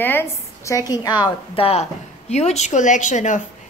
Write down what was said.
Checking out the huge collection of